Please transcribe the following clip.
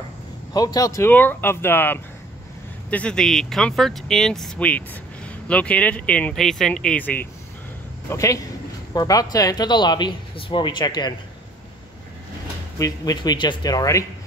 Hotel tour of the, this is the Comfort Inn Suites, located in Payson, AZ. Okay, we're about to enter the lobby. This is where we check in, which we just did already.